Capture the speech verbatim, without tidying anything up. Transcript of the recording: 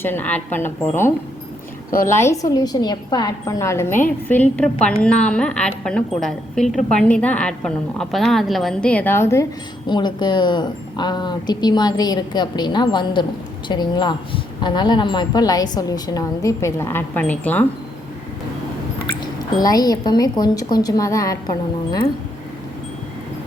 Add பண்ண போகிறோம். So லை solution எப்போ ஆட் பண்ணாலுமே ஃபில்ட்ரு பண்ணாமல் ஆட் பண்ணக்கூடாது. ஃபில்ட்ரு பண்ணி தான் ஆட் பண்ணணும். அப்போ தான் அதில் வந்து ஏதாவது உங்களுக்கு திப்பி மாதிரி இருக்குது அப்படின்னா வந்துடும், சரிங்களா? அதனால் நம்ம இப்போ லை சொல்யூஷனை வந்து இப்போ இதில் ஆட் பண்ணிக்கலாம். லை எப்போவுமே கொஞ்சம் கொஞ்சமாக தான் ஆட் பண்ணணுங்க.